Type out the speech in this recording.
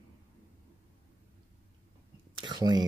Clean.